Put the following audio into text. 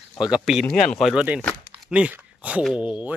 ข่อยก็ปีนเฮือนข่อยรถได้นี่ นี่โห